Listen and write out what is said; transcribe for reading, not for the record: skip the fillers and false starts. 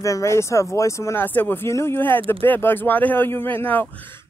Even raised her voice when I said, well, if you knew you had the bed bugs, why the hell you renting out